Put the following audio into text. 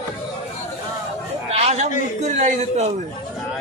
সব লুট করে রাখি দিতে হবে।